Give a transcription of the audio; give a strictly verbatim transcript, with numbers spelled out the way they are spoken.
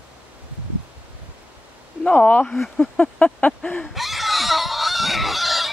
No.